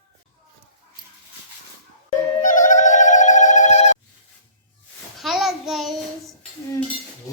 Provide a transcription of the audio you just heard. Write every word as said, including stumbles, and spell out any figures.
Hello guys.